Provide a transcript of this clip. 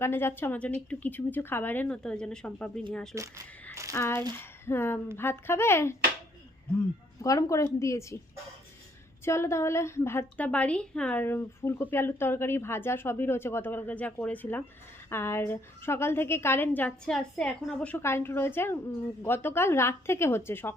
দোকানে যাচ্ছ, আমার জন্য একটু কিছু কিছু খাবার এনো, তো ওই জন্য শনপাপড়ি নিয়ে আসলো। আর ভাত খাবে? গরম করে দিয়েছি। চলো তাহলে ভাতটা বাড়ি। আর ফুলকপি আলুর তরকারি ভাজা সবই রয়েছে, গতকালকে যা করেছিলাম। আর সকাল থেকে কারেন্ট যাচ্ছে আসছে, এখন অবশ্য কারেন্ট রয়েছে। গতকাল রাত থেকে হচ্ছে।